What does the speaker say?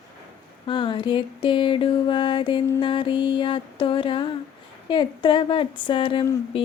ആരെ തേടുവതെന്നറിയാത്തൊരാ എത്ര വത്സരം.